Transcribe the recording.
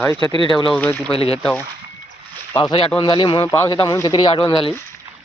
हय छत्री ठेवलं होतं, ती पहिले घेतो. पावसाची आठवण झाली म्हणून, पाऊस येता म्हणून छत्रीची आठवण झाली.